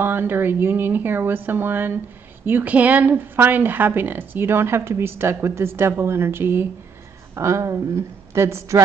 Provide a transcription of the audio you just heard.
Bond or a union here with someone. You can find happiness. You don't have to be stuck with this devil energy that's